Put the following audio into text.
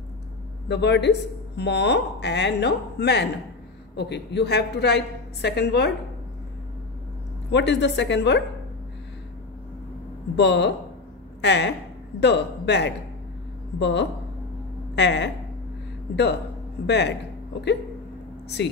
The word is M, N, man. Okay, you have to write second word. What is the second word? B, A, D, bad. B, A, D, bad. Okay. See.